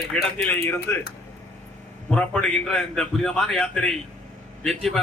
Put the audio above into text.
இடத்திலே இருந்து புறப்படுகின்ற இந்த புனிதமான யாத்திரை வெற்றி பெற.